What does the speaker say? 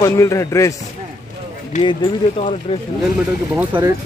पर मिल रहा है ड्रेस, ये देवी देवता वाला ड्रेस है। मेल मेडल के बहुत सारे।